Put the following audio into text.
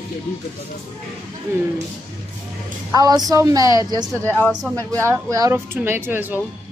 I was so mad yesterday. I was so mad. We're out of tomato as well.